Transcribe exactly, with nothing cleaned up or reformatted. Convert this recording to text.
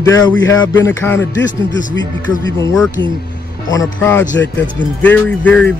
Dad, we have been a kind of distant this week because we've been working on a project that's been very, very,